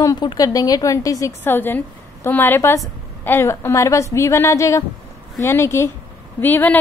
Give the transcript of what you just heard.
हम पुट कर देंगे 26,000, तो हमारे पास V1 आ जाएगा, यानी कि V1।